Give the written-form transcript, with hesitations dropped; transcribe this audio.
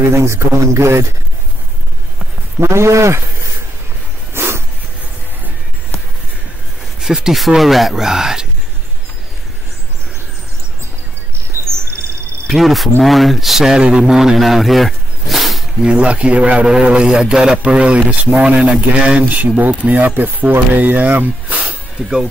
Everything's going good. My 54 Ratrod. Beautiful morning, Saturday morning out here. You're lucky you're out early. I got up early this morning again. She woke me up at 4 a.m. to go